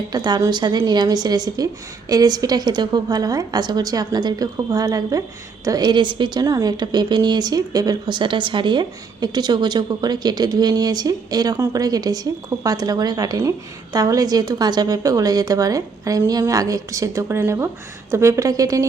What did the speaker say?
একটা দারুণ স্বাদের নিরামিষ রেসিপি। এই রেসিপিটা খেতে খুব ভালো হয়, আশা করছি আপনাদেরকে খুব ভালো লাগবে। তো এই রেসিপির জন্য আমি একটা পেঁপে নিয়েছি, পেঁপের খোসাটা ছাড়িয়ে একটু চৌকো চৌকো করে কেটে ধুয়ে নিয়েছি। এইরকম করে কেটেছি, খুব পাতলা করে কাটিনি, তাহলে যেহেতু কাঁচা পেঁপে গলে যেতে পারে। আর এমনি আমি আগে একটু সেদ্ধ করে নেব। তো পেঁপেটা কেটে নিয়ে।